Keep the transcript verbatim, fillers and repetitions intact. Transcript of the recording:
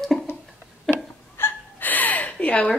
Yeah, we're